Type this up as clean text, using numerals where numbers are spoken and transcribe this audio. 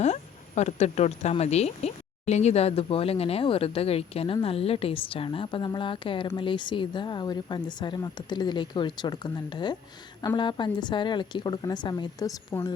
വറുത്തിട്ട് കൊടുത്താൽ മതി. അല്ലെങ്കിൽ ഇത് അതുപോലെ ഇങ്ങനെ വെറുതെ കഴിക്കാനും നല്ല ടേസ്റ്റാണ്. അപ്പോൾ നമ്മൾ ആ കാരമലൈസ് ചെയ്ത ആ ഒരു പഞ്ചസാര മൊത്തത്തിൽ ഇതിലേക്ക് ഒഴിച്ചു കൊടുക്കുന്നുണ്ട്. നമ്മൾ ആ പഞ്ചസാര ഇളക്കി കൊടുക്കുന്ന സമയത്ത് സ്പൂണിൽ.